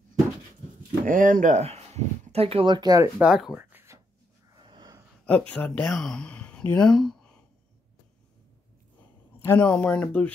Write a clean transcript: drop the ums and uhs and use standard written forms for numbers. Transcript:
And take a look at it backwards. Upside down, you know? I know I'm wearing a blue